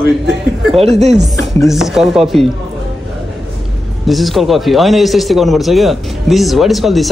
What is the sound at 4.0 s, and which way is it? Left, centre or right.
A man's voice, centre.